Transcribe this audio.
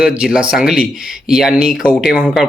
जिल्हा सांगली यांनी कवठे महांकाळ.